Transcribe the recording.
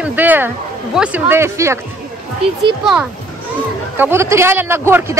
8D эффект. И типа... Как будто ты реально на горке.